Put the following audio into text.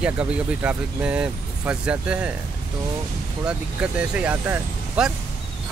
या कभी कभी ट्रैफिक में फंस जाते हैं तो थोड़ा दिक्कत ऐसे ही आता है, पर।